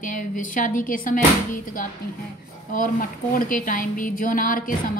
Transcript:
हैं, शादी के समय भी गीत गाती हैं और मटकोड़ के टाइम भी, जोनार के समय।